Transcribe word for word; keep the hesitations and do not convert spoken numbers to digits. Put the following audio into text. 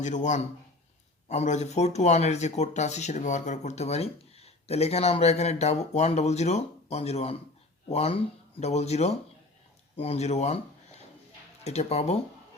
Zero one. আমরা যে four two ওয়ানের যে কোডটা আছে, সেটা ব্যবহার করে করতে পারি। তাহলে এখানে আমরা এখানে double one double zero one zero one, one double zero one zero one এটা পাবো।